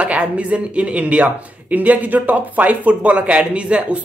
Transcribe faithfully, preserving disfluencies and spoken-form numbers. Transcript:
Academies in in India. India की जो top five football academies है उस।